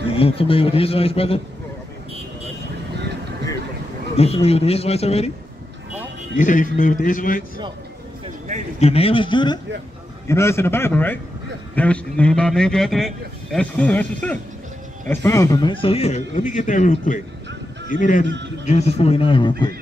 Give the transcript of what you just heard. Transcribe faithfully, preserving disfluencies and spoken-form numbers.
You familiar with the Israelites, brother? You familiar with the Israelites already? Huh? You said you're familiar with the Israelites? No. Your name is Judah? Yeah. You know that's in the Bible, right? Yeah. That was, your mom named you after that? Yeah. That's cool. That's what's up. That's powerful, man. So yeah, let me get that real quick. Give me that Genesis forty-nine real quick.